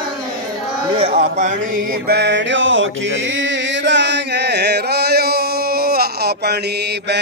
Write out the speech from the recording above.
ये अपनी बैणियों की रंग रायो, अपनी।